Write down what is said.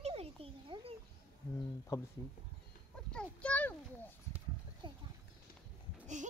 ફબસી.